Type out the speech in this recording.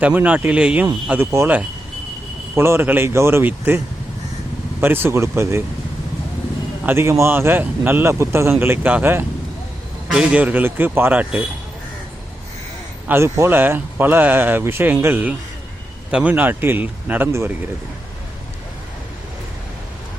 தமிழ்நாட்டிலேயும் அதுபோல புலவர்களை கௌரவித்து பரிசு கொடுப்பது, அதிகமாக நல்ல புத்தகங்களுக்காக எழுதியவர்களுக்கு பாராட்டு, அதுபோல் பல விஷயங்கள் தமிழ்நாட்டில் நடந்து வருகிறது.